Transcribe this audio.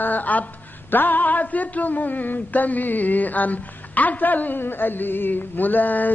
تعاسرت منتميئا أتى الأليم.